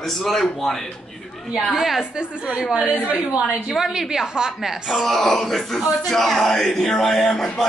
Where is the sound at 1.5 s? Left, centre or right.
Centre.